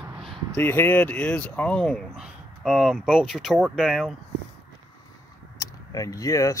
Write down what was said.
The head is on. Bolts are torqued down. And yes,